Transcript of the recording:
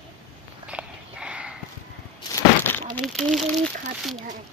अभी टिंगली खाती है।